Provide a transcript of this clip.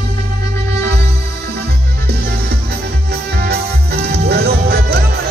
Por el hombre.